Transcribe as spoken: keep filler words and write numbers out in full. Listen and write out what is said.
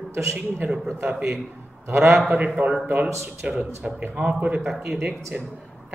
সিংহের প্রতাপে ধরা করে টল টল শ্রীচরণ ছাপে। হাঁ করে তাকিয়ে দেখছেন।